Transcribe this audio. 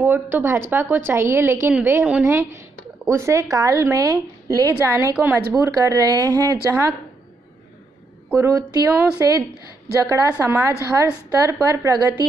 Vote तो भाजपा को चाहिए, लेकिन वे उन्हें उसे काल में ले जाने को मजबूर कर रहे हैं, जहां कुरीतियों से जकड़ा समाज हर स्तर पर प्रगति।